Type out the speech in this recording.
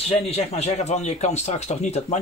Zijn die zeg maar zeggen van je kan straks toch niet dat